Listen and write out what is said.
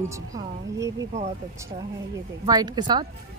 हाँ, ये भी बहुत अच्छा है, ये देखिए। व्हाइट के साथ।